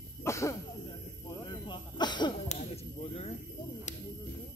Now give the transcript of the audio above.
Burger.